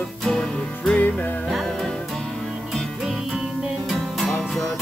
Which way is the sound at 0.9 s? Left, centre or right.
Left.